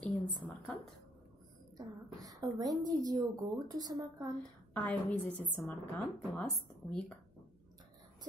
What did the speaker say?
In Samarkand. When did you go to Samarkand? I visited Samarkand last week.